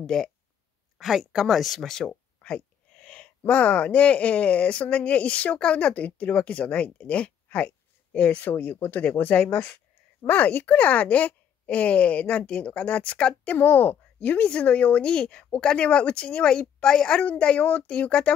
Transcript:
で、はい、我慢しましょう。はい。まあね、そんなにね、一生買うなと言ってるわけじゃないんでね。はい。そういうことでございます。まあ、いくらね、なんていうのかな、使っても、湯水のようにお金はうちにはいっぱいあるんだよっていう方